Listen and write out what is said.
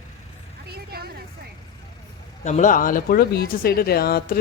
നമ്മൾ Alappuzha beach side രാത്രി.